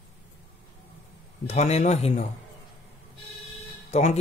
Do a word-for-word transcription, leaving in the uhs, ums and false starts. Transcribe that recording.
ধনেন হীন, তখন কি?